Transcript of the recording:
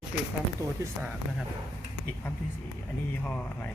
คือปั๊มตัวที่3นะครับ อีกปั๊มที่4อันนี้ยี่ห้ออะไร